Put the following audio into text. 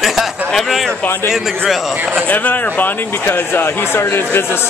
Evan and I are bonding. In the grill. Evan and I are bonding because he started his business.